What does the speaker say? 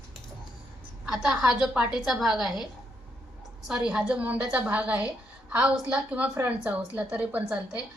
आता हा जो पाठीचा भाग आहे, सॉरी, हा जो मोंड्याचा भाग आहे हा उचला किंवा फ्रंटचा उचला तरी पण चालते.